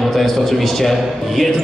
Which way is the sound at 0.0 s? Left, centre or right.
Centre.